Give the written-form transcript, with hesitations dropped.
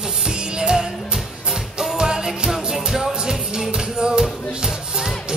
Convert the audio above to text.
The feeling, oh, well, it comes and goes if you close.